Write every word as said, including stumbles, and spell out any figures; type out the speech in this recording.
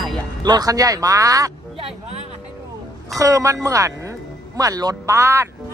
รถคันใหญ่มาก ใหญ่มากอะให้ดู คือมันเหมือนเหมือนรถบ้าน